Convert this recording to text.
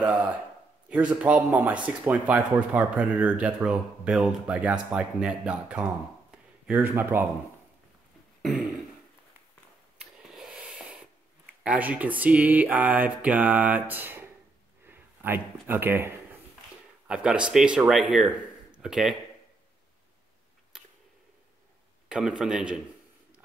Here's a problem on my 6.5 horsepower Predator Death Row build by gasbikenet.com. Here's my problem. As you can see, I've got a spacer right here, okay? Coming from the engine.